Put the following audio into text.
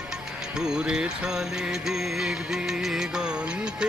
উড়ে চলে দিক দিগন্তে।